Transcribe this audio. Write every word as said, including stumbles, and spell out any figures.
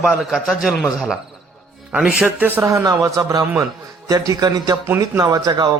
बालकाचा जन्म झाला आणि सत्यश्रहा नावाचा ब्राह्मण त्या ठिकाणी त्या पुनीत नावाच्या गावा.